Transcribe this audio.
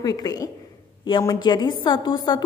Fikri yang menjadi satu-satunya.